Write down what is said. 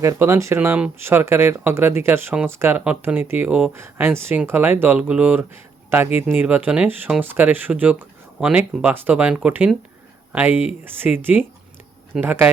প্রধান শিরোনাম, সরকারের অগ্রাধিকার সংস্কার, অর্থনীতি ও আইনশৃঙ্খলায় দলগুলোর তাগিদ, নির্বাচনে সংস্কারের সুযোগ অনেক, বাস্তবায়ন কঠিন, আইসিজি। ঢাকায়।